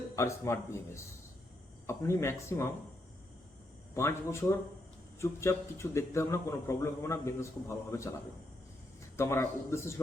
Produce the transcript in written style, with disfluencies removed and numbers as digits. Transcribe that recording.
আর smart BMS. আপনি maximum 5 বছর চুপচাপ কিছু দেখতে হবে না, কোনো প্রবলেম হবে না, বিন্দাস খুব ভালোভাবে চালাবেন। তো আমার উদ্দেশ্য ছিল।